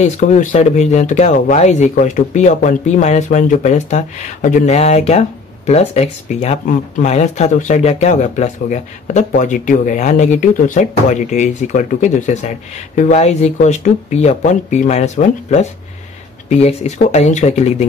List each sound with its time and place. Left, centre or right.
0.0 s speech: left